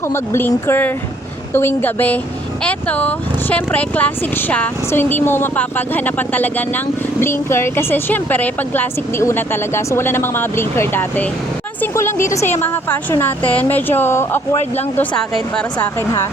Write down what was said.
Ako mag-blinker tuwing gabi. Eto, syempre, classic siya. So, hindi mo mapapaghanapan talaga ng blinker kasi syempre, pag classic di una talaga. So, wala namang mga blinker dati. Pansin ko lang dito sa Yamaha Fazzio natin, medyo awkward lang to sa akin, para sa akin ha.